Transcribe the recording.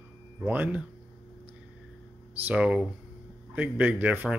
1. So big, big difference.